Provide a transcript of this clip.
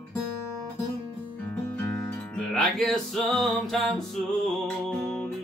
But I guess sometimes so do.